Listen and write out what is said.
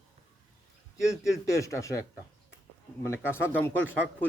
তিল তিল টেস্ট আসে একটা, মানে কাঁচা দমকল শাক।